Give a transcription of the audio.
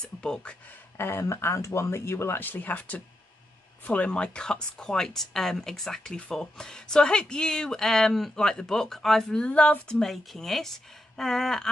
book, and one that you will actually have to follow my cuts quite exactly for. So I hope you like the book. I've loved making it.